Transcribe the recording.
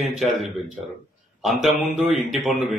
ఛార్జీలు పెంచారు. అంతకుముందు ఇంటి పన్ను.